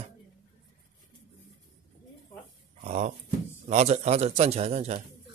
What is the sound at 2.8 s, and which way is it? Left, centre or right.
A man's voice, right.